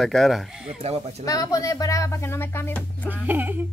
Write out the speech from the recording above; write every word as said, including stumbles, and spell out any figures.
La cara. Me voy a poner brava para que no me cambie.